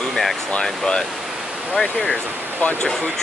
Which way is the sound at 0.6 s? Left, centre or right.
Centre.